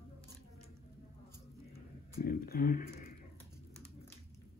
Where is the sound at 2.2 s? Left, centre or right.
Left.